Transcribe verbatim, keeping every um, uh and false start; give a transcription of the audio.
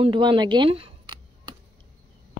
One again.